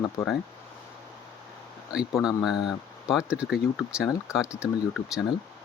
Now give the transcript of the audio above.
போகிறேன். இப்போ நம்ம பார்த்துட்ருக்க YouTube channel Karthi Tamil YouTube channel.